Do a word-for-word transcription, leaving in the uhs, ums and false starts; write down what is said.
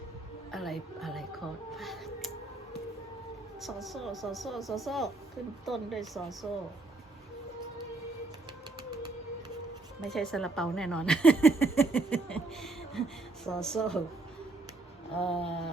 อะไรอะไรคอ ซอโซ่ซอโซ่ซอโซ่ขึ้นต้นด้วยซอโซ่ ไม่ใช่ซาลาเปาแน่นอน ซอโซ่ เอ่อ